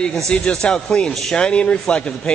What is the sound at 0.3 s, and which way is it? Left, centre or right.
A man's voice, centre.